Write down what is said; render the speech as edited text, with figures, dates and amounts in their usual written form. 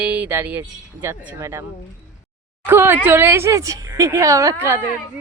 এই দাঁড়িয়েছি, যাচ্ছি ম্যাডাম। চলে এসেছি আমরা কাদের।